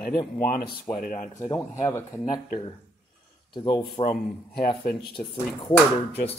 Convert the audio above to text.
I didn't want to sweat it on because I don't have a connector to go from 1/2 inch to 3/4 just